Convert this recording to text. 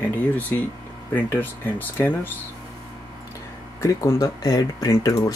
And here you see printers and scanners. Click on the add printer or